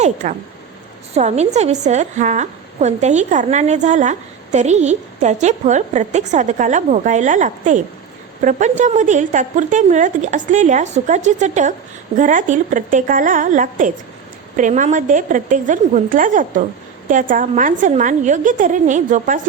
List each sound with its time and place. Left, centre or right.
0.0 s a woman's voice: right